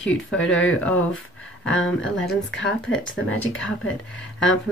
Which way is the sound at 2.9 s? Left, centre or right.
Left.